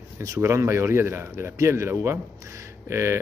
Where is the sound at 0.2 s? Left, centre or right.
Right.